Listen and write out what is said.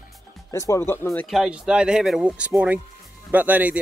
That's why we've got them in the cage today. They have had a walk this morning, but they need their